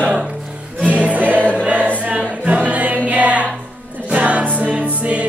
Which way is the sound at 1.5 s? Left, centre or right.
Right.